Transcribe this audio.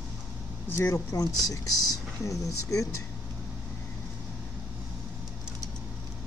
0.6. Yeah, that's good.